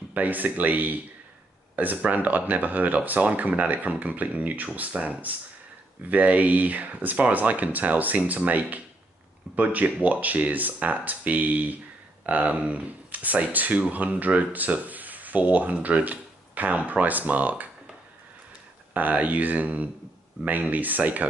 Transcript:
Basically, is a brand I'd never heard of, so I'm coming at it from a completely neutral stance. They, as far as I can tell, seem to make budget watches at the, say, 200 to 400 pound price mark, using mainly Seiko.